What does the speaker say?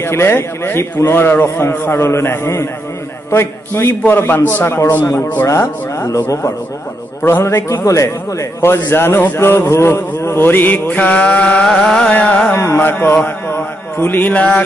দেখিলে সি পুনৰ আৰু সংসাৰলৈ নাহে। তই কি বৰ বাঞ্ছা কৰ মোৰ পৰা ল'ব পাৰ। প্ৰহ্লাদে কি কলে? জানো প্ৰভু পৰীক্ষা আমাক ফুলিলা।